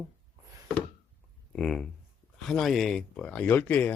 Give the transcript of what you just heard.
하나에 뭐 10개에.